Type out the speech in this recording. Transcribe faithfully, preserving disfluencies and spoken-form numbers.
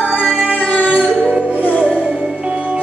Hallelujah.